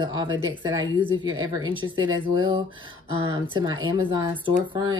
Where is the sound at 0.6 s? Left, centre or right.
Centre.